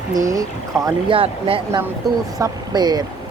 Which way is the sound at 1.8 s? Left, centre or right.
Centre.